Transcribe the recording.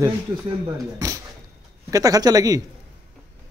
Same to same बन जाएगा। कितना खर्चा लगी?